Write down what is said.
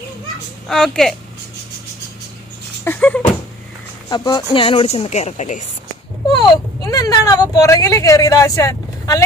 Okay, അപ്പോൾ ഞാനിവിടെ ചെന്ന് കയറട്ടെ ഗൈസ്. ഓ, ഇന്നെന്താണാവോ പുറകില് കയറിയത് ആശാൻ?